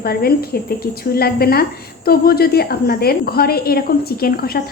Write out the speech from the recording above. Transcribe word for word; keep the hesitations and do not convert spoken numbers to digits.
পারবেন, খেতে কিছুই লাগবে না। তবুও যদি আপনাদের ঘরে এরকম চিকেন কষা।